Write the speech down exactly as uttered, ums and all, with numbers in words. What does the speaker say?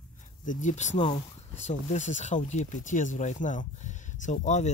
The deep snow. So this is how deep it is right now. So obviously.